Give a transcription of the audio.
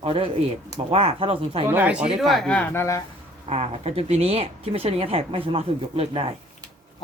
Order 8บอกว่าถ้าเราสวมใส่ ตัวไหน โล่ออเดอร์ ชี้ด้วย การ์ด นั่นแหละ การโจมตีนี้ที่ไม่ใช่ link attack ไม่สามารถถูกยกเลิกได้